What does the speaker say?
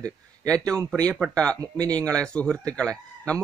ഏറ്റവും പ്രിയപ്പെട്ട മുഅ്മിനീങ്ങളെ, സുഹൃത്തുക്കളെ,